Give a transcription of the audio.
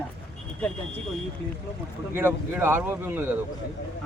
ఇక్కడికి వచ్చి ఈ ప్లేస్లో మొత్తం గీడ ఆర్ఓబి ఉన్నది కదా ఒకటి.